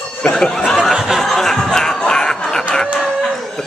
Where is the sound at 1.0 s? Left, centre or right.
Centre.